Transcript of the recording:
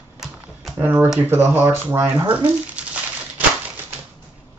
And a rookie for the Hawks, Ryan Hartman.